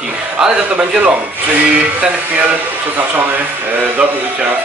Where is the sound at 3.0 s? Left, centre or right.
Right.